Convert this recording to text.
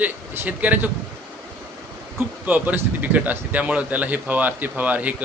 शेतकऱ्याचं खूप परिस्थिती बिकट असते, त्यामुळं त्याला हे फवार ते फवार हे कर.